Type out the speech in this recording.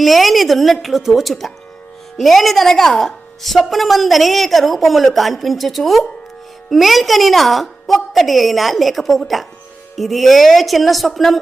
లేనిదున్నట్లు తోచుట. లేనిదనగా స్వప్నమందనేక రూపములు కాన్పించుచు మేల్కనిన ఒక్కటి అయినా లేకపోవుట. ఇదే చిన్న స్వప్నం.